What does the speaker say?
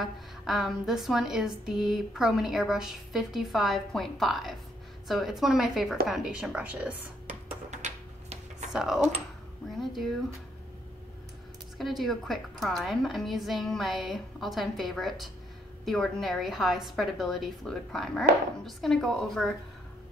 This one is the Pro Mini Airbrush 55.5. So it's one of my favorite foundation brushes. So we're just gonna do a quick prime. I'm using my all-time favorite, The Ordinary High Spreadability Fluid Primer. I'm just gonna go over